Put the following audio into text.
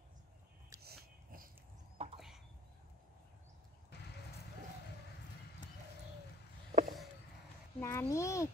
नानी।